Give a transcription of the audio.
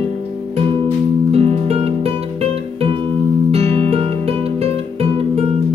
(no speech)